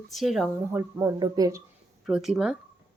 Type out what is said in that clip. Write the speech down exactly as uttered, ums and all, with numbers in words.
হচ্ছে রংমহল মণ্ডপের প্রতিমা।